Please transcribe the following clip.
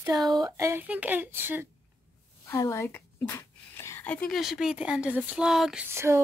So I think it should, I think it should be at the end of the vlog. So.